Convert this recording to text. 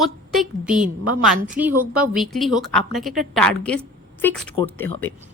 প্রত্যেক দিন বা মান্থলি হোক বা উইকলি হোক, আপনাকে একটা টার্গেট ফিক্সড করতে হবে।